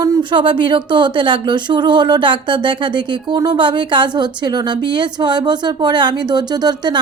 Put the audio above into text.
সবাই বিরক্ত হতে লাগলো। শুরু হলো ডাক্তার দেখা দেখি, কোনোভাবেই কাজ হচ্ছিল না। বিয়ে 6 বছর পরে আমি ধৈর্য ধরতে না।